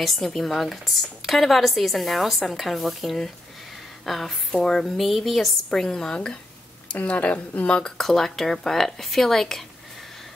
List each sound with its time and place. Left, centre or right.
0.0 s a woman's voice: centre
5.7 s a woman's voice: centre
6.9 s speech: left
7.8 s a woman's voice: centre